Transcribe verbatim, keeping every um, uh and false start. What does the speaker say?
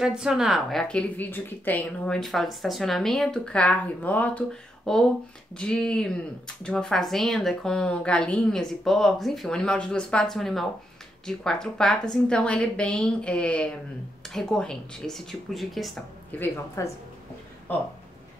Tradicional, é aquele vídeo que tem, normalmente fala de estacionamento, carro e moto, ou de, de uma fazenda com galinhas e porcos, enfim, um animal de duas patas e um animal de quatro patas. Então ele é bem é, recorrente, esse tipo de questão. Quer ver? Vamos fazer. Ó.